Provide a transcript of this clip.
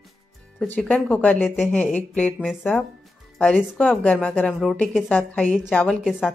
तो चिकन को कर लेते हैं एक प्लेट में सब और इसको आप गर्मा गर्म रोटी के साथ खाइए, चावल के साथ।